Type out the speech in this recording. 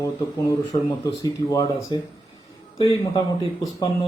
তো 1500-র মতো city word আছে। তো এই মোটামুটি 55।